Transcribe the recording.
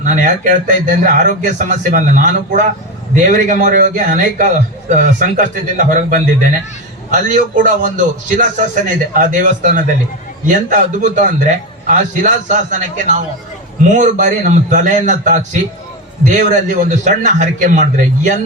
ನಾನು ಯಾಕೆ ಹೇಳ್ತಾ ಇದ್ದೆ ಅಂದ್ರೆ, ಆರೋಗ್ಯ ಸಮಸ್ಯೆ ಬಂದ ನಾನು ಕೂಡ ದೇವರಿಗೆ ಮೊರೆ ಹೋಗಿ ಅನೇಕ ಸಂಕಷ್ಟದಿಂದ ಹೊರಗೆ ಬಂದಿದ್ದೇನೆ. ಅಲ್ಲಿಯೂ ಕೂಡ ಒಂದು ಶಿಲಾಶಾಸನ ಇದೆ ಆ ದೇವಸ್ಥಾನದಲ್ಲಿ. ಎಂತ ಅದ್ಭುತ ಅಂದ್ರೆ, ಆ ಶಿಲಾಶಾಸನಕ್ಕೆ ನಾವು 3 ಬಾರಿ ನಮ್ಮ ತಲೆಯನ್ನ ತಾಕ್ಸಿ ದೇವರಲ್ಲಿ ಒಂದು ಸಣ್ಣ ಹರಕೆ ಮಾಡಿದ್ರೆ.